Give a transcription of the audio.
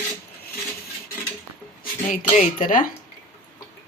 ಸ್ನೇಹಿತರೆ, ಈ ಥರ.